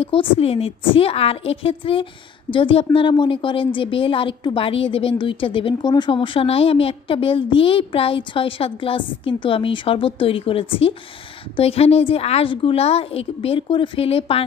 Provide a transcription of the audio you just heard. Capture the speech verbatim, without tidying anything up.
কচলিয়ে নিচ্ছি। আর এক্ষেত্রে যদি আপনারা মনে করেন যে বেল আর একটু বাড়িয়ে দেবেন, দুইটা দেবেন, কোনো সমস্যা নাই। আমি একটা বেল দিয়েই প্রায় ছয় সাত গ্লাস কিন্তু আমি শরবত তৈরি করেছি। তো এখানে যে আঁশগুলা বের করে ফেলে।